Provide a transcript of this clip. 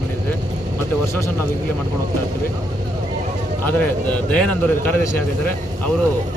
ಇದೆ. ಮತ್ತು ವರ್ಷ ವರ್ಷ ನಾವು ಈಗಲೇ ಮಾಡ್ಕೊಂಡು ಹೋಗ್ತಾ ಇರ್ತೀವಿ. ಆದರೆ ದಯಾನಂದ್ ಅವರು ಕಾರ್ಯದರ್ಶಿ ಆಗಿದ್ದಾರೆ ಅವರು.